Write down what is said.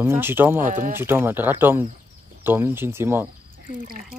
Mình chỉ cho mà, tụi mình chỉ cho mà, tất cả tôm, tụi mình chỉ gì mà.